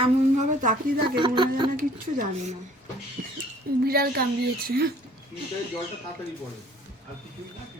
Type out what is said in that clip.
এমন ভাবে তাকিয়ে থাকে মনে হয় যেন কিচ্ছু জানে না। বিড়াল কামড়িয়েছে। জলটা তাড়াতাড়ি পড়ে আর কিছুই না।